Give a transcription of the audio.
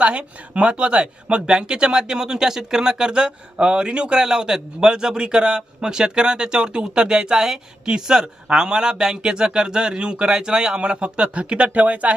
आहे, महत्वाचं आहे. मग बँकेच्या माध्यमातून त्या शेतकऱ्यांना कर्ज रिन्यू करायला लावत आहेत, बळजबरी करा. मग शेतकऱ्यांना त्याच्यावरती उत्तर द्यायचं आहे की सर, आम्हाला बँकेचं कर्ज रिन्यू करायचं नाही, आम्हाला फक्त थकीतच ठेवायचं आहे.